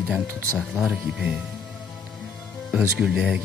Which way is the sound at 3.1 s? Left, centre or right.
Centre.